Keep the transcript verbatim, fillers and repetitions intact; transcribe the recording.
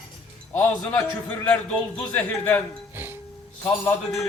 Ağzına küfürler doldu zehirden. Salladı dili.